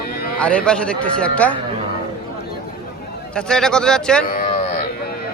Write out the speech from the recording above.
আর এই পাশে দেখতেছি একটা। চাচা, এটা কত যাচ্ছেন?